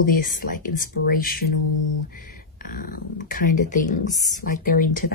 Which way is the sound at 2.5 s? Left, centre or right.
Left.